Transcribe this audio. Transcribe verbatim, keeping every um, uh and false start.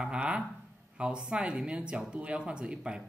哈。好，sin 里面的角度要换成一百。